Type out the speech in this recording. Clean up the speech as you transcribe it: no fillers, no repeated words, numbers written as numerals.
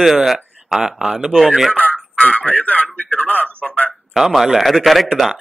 அனுபவம் எது அனுபவிக்கிறேனோ அது சொன்னேன். ஆமா, இல்ல அது கரெக்ட் தான்.